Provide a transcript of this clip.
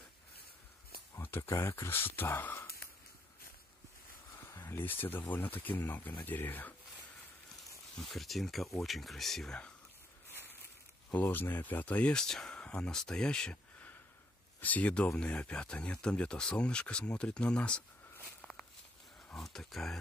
Вот такая красота. Листья довольно-таки много на деревьях. Но картинка очень красивая. Ложные опята есть, а настоящие съедобные опята нет. Там где-то солнышко смотрит на нас. Вот такая.